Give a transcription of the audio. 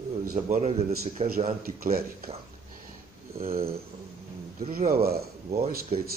Zaboravlja da se kaže antiklerikalni. Država, vojska i